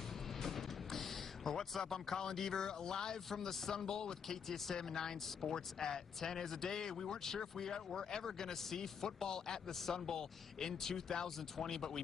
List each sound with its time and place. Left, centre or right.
0.4 s music: centre
3.3 s speech: centre